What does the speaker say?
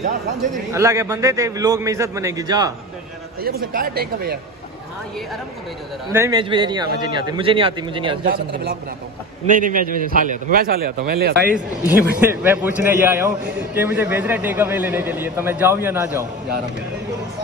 अल्लाह के बंदे, तेरे व्लॉग में इज्जत बनेगी, जा। ये मुझे कहाँ टेक अवे है? हाँ, ये अरम को भेजो जरा। नहीं, मुझे नहीं आती, मुझे नहीं आती, मुझे नहीं आती, मुझे नहीं आती। नहीं, मैं साल ले आता हूँ, मैं साल ले आता हूँ, मैं ले आता हूँ। ये मैं पूछने ये आया हूँ कि मुझे भेज रहे टेक अवे लेने के लिए, तो मैं जाऊँ या ना जाऊँ? जा रहा हूँ।